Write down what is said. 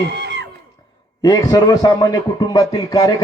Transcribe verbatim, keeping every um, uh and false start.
एक सर्वसामान्य कुटुंबातील कार्य.